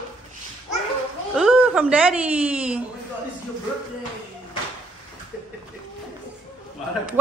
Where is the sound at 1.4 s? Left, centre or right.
Centre.